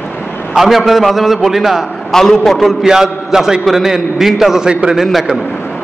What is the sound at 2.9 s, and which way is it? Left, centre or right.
A man's voice, centre.